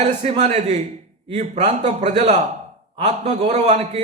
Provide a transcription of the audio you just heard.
రాయలసీమ అనేది ఈ ప్రాంత ప్రజల ఆత్మగౌరవానికి,